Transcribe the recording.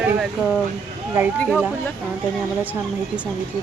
एक गाईड केला, त्यांनी आम्हाला छान माहिती सांगितली.